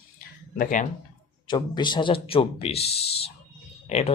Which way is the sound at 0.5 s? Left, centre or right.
Left.